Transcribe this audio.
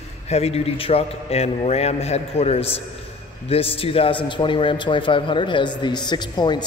Heavy duty truck and Ram headquarters. This 2020 Ram 2500 has the 6.